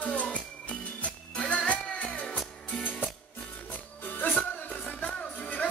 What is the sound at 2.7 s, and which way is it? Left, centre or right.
Music, left.